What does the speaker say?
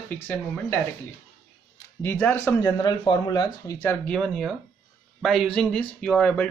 Fixed end moment directly. These are some general formulas which are given here. By using this, you are able